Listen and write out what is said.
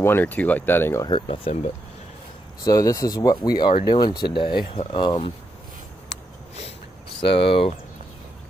One or two like that ain't gonna hurt nothing. But so this is what we are doing today. So.